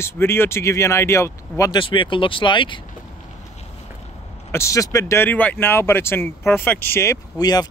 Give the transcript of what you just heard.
This video to give you an idea of what this vehicle looks like. It's just a bit dirty right now, but it's in perfect shape. We have